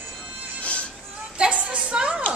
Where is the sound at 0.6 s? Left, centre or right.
Left.